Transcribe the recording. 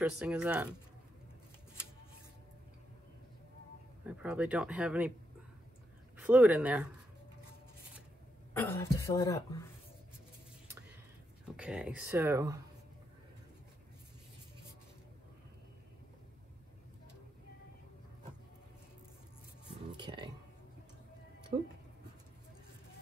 Interesting is that? I probably don't have any fluid in there. I'll have to fill it up. Okay, so okay. Oop.